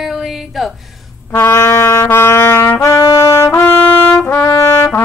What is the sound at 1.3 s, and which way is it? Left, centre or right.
Brass instrument, left.